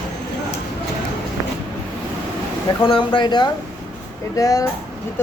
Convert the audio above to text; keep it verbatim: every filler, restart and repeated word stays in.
এখন আমরা এটা এটার ভিতরে।